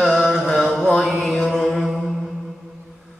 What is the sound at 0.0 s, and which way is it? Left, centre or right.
Chant, centre.